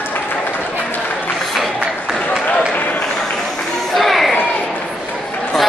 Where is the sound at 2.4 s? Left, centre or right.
Left.